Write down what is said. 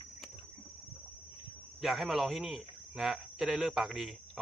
อยากให้มาลองที่นี่นะจะได้เลิกปากดี